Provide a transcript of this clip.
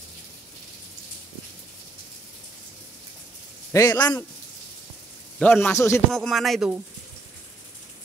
Hei Lan, Don, masuk situ mau kemana itu?